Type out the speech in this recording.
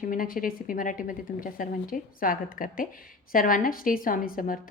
Meenakshi recipe मराठीमध्ये तुमच्या सर्वांचे स्वागत करते. सर्वांना श्री स्वामी समर्थ.